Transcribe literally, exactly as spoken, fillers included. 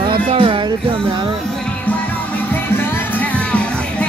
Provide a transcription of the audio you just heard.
That's all right. It don't matter.